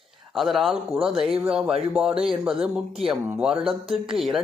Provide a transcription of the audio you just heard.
அதனால் குல தெய்வ வழிபாடு என்பது முக்கியம். வருடத்துக்கு